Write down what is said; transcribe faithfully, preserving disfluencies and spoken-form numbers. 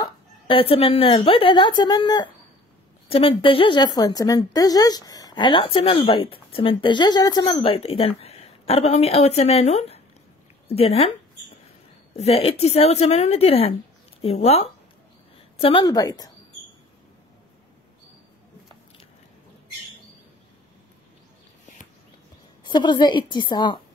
ثمن البيض على ثمن ثمن الدجاج، عفوا ثمن الدجاج على ثمن البيض، ثمن الدجاج على ثمن البيض. إذا أربعمائة وثمانون درهم زائد تسعة وثمانون درهم هو ثمن البيض. صفر زائد تسعة.